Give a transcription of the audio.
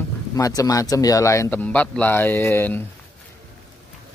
Macem-macem ya, lain tempat lain.